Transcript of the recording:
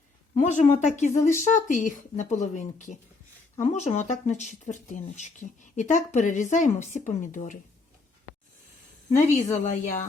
Можемо так і залишати їх на половинки, а можемо так на четвертиночки. І так перерізаємо всі помідори. Нарізала я.